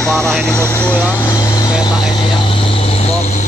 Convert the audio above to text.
Parah ini bosku ya, kereta ini ya. Box.